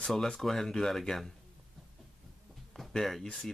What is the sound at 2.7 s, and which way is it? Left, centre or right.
Speech, centre.